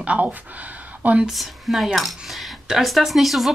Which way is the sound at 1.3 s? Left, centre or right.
Centre.